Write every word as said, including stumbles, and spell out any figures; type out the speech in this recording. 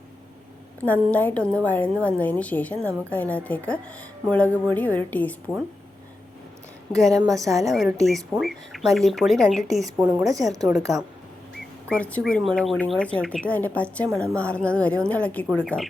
നന്നായിട്ടൊന്ന് വഴന്ന് വന്നതിന് ശേഷം നമുക്കതിനകത്തേക്ക് മുളക് പൊടി ഒരു ടീസ്പൂൺ, ഗരം മസാല ഒരു ടീസ്പൂൺ, മല്ലിപ്പൊടി രണ്ട് ടീസ്പൂണും കൂടെ ചേർത്ത് കൊടുക്കാം. കുറച്ച് കുരുമുളക് പൊടിയും കൂടെ ചേർത്തിട്ട് അതിന്റെ പച്ചമണം മാറുന്നത് വരെ ഒന്ന് ഇളക്കി കൊടുക്കാം.